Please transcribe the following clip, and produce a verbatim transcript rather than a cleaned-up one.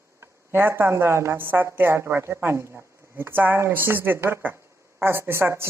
ह्या तांदळाला सात ते आठ वाट्या पाणी लागतं. हे चांगले शिजलेत बरं का, पाच ते सात.